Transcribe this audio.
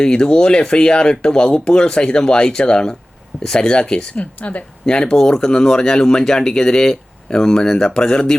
ഇതുപോലെ FIR ഇട്ട് വകുപ്പുകൾ സഹിതം വായിച്ചതാണ് സരിതാ കേസ്. ഞാനിപ്പോൾ ഓർക്കുന്നെന്ന് പറഞ്ഞാൽ ഉമ്മൻചാണ്ടിക്കെതിരെ എന്താ പ്രകൃതി